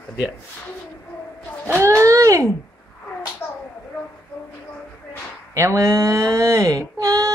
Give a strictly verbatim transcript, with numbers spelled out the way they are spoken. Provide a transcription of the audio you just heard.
Điện. Ơi. Em ơi.